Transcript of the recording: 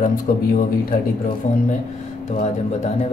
को Vivo V30 Pro phone में। तो आज हम बताने